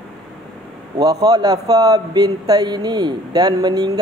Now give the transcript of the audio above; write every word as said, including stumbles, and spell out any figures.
Wa khalafa bintaini, dan meninggal.